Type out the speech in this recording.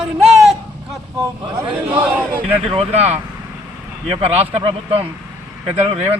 ఈనాటి రోజున ఈ యొక్క రాష్ట్ర ప్రభుత్వం పెద్దలు రేవంత్.